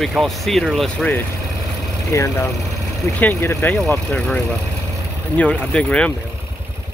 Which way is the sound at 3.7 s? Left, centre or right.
Centre.